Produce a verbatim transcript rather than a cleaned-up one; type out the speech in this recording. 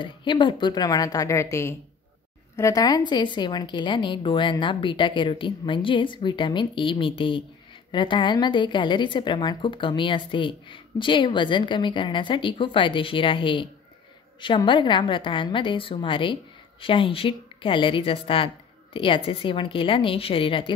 हे भरपूर प्रमाणात आढळते. रताळ्यांचे सेवन केल्याने डोळ्यांना बीटा कॅरोटीन म्हणजेच व्हिटॅमिन ए मिळते. रताळ्यांमध्ये कॅलरीचे प्रमाण खूप कमी असते, जे वजन कमी करण्यासाठी खूप फायदेशीर आहे. शंभर ग्राम रताळ्यांमध्ये सुमारे शहाऐंशी कॅलरीज असतात. याचे सेवन केल्याने शरीरातील